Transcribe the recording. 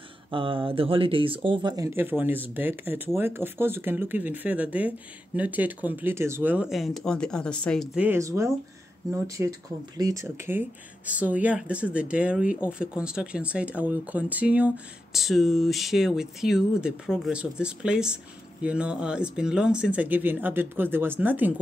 The holiday is over and everyone is back at work. Of course, you can look even further there, not yet complete as well, and on the other side there as well, not yet complete. Okay, so yeah, this is the diary of a construction site. I will continue to share with you the progress of this place. You know, it's been long since I gave you an update because there was nothing.